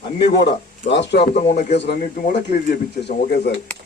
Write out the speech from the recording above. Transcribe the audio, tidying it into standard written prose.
అన్ని కూడా రాష్ట్ర వ్యాప్తంగా ఉన్న కేసులన్నింటినీ కూడా క్లియర్ చేయించేసాం ఒకేసారి.